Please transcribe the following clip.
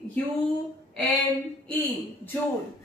U N E, June.